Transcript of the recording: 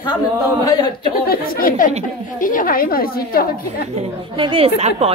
Ib nyuag hais mas sib cog kiag. Nej twb xav pom.